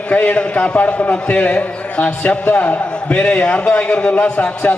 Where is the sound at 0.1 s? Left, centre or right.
Left.